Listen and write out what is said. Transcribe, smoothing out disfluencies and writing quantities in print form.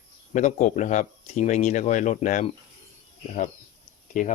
ไม่ต้องกบนะครับ ทิ้งไว้งี้แล้วก็ให้รดน้ำ นะครับโอเคครับ